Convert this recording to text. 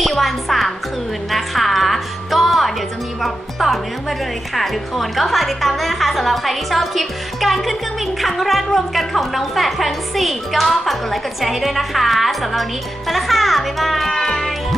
4 วัน 3 คืนนะคะ ก็เดี๋ยวจะมี vlog ต่อเนื่องมาเลยค่ะทุกคนก็ฝากติดตามด้วยนะคะสำหรับใครที่ชอบคลิปการขึ้นเครื่องบินครั้งแรกรวมกันของน้องแฝดทั้ง 4 ก็ฝากกดไลค์กดแชร์ให้ด้วยนะคะสำหรับวันนี้ไปแล้วค่ะ บ๊ายบาย